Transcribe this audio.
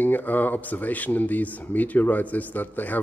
Observation in these meteorites is that they have